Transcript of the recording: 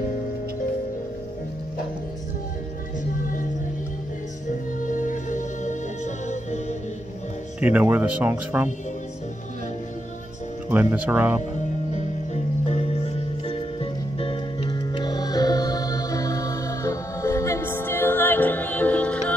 Do you know where the song's from? Les Miserables. And still I dream he'd come.